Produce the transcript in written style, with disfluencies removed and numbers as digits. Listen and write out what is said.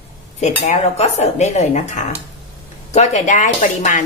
เสร็จแล้วเราก็เสิร์ฟได้เลยนะคะ ก็จะได้ปริมาณ